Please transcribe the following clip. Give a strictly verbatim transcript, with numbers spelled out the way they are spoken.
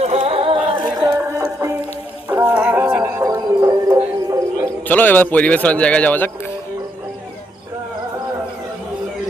চলো এবার পরিবেশনের জায়গায় যাওয়া যাক।